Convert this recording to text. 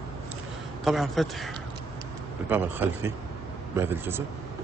طبعا فتح الباب الخلفي بهذا الجزء.